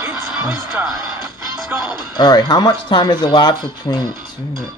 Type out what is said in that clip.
It's quiz time. Alright, how much time has elapsed between...